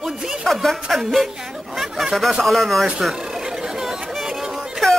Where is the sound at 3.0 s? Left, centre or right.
Centre.